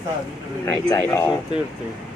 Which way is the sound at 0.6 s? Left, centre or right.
Centre.